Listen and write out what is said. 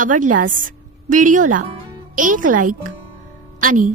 आवडल्यास व्हिडिओला एक लाईक आणि.